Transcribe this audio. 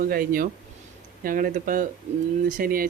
കഴിഞ്ഞു. ഞങ്ങളിതിപ്പോൾ ശനിയാഴ്ച.